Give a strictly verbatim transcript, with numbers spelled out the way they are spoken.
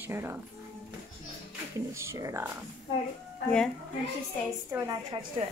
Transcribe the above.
Shirt off. Taking his shirt off. Um, Yeah? When she stays still and I try to do it.